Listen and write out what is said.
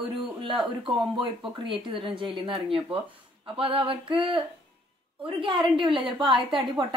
ഒരു കോംബോ ഇപ്പൊ ക്രിയേറ്റ് ചെയ്തിട്ടുണ്ട് ജയിലിൽ നിന്ന് ഇറങ്ങിയപ്പോ. അപ്പൊ അത് അവർക്ക് ഒരു ഗ്യാരണ്ടി ഇല്ല, ചിലപ്പോ ആദ്യത്തെ അടി പൊട്ടാ.